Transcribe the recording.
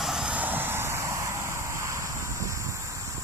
(no speech)